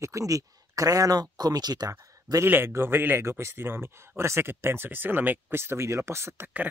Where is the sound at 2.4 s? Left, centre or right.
Right.